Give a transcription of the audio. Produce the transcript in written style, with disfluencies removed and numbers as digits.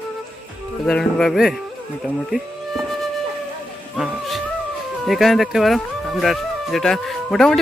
সাধারণভাবে মোটামুটি। আর এখানে দেখতে পারো আমরা যেটা মোটামুটি।